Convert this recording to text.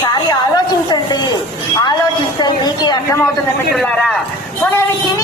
ఒకసారి ఆలోచించండి. ఆలోచిస్తే మీకే అర్థమవుతుంది మిత్రులారా. పోనీ అవి తిని.